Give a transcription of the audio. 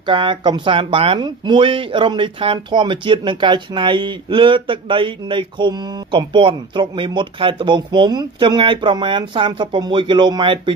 ការកំសាន្តបានមួយរមណីយដ្ឋានធម្មជាតិនិងកែច្នៃលើទឹកដីនៃឃុំកំពាន់ស្រុកមេមត់ខេត្តត្បូងឃ្មុំចម្ងាយប្រមាណ36គីឡូម៉ែត្រពី។